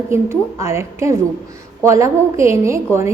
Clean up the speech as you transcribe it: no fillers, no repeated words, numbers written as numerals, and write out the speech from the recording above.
কিন্তু আর একটা রূপ। কলা বউকে এনে গণেশ।